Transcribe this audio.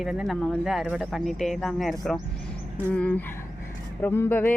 வந்து நம்ம வந்து அறுவடை பண்ணிகிட்டே தாங்க இருக்கிறோம். ரொம்பவே.